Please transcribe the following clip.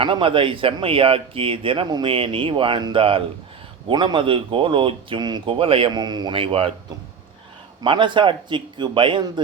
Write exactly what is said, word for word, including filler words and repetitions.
மனமதை செம்மையாக்கி தினமுமே நீ வாழ்ந்தால் குணமது கோலோச்சும் குவலயமும் உனை வாழ்த்தும். மனசாட்சிக்கு பயந்து.